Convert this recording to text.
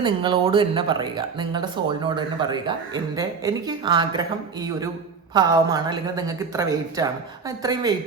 നിങ്ങളോട് തന്നെ പറയുക, നിങ്ങളുടെ സോളിനോട് തന്നെ പറയുക, എനിക്ക് ആഗ്രഹം ഈ ഒരു ഭാവമാണ്, അല്ലെങ്കിൽ നിങ്ങൾക്ക് ഇത്ര വെയിറ്റാണ്, ഇത്രയും വെയിറ്റ്.